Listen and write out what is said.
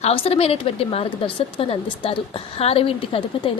అవసరమైనటువంటి మార్గదర్శత్వాన్ని అందిస్తారు. ఆరవ ఇంటికి అధిపతి అయిన